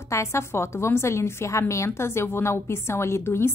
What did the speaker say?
Essa foto. Vamos ali em ferramentas, eu vou na opção ali do